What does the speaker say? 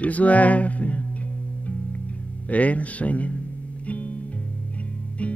Just laughing and singing.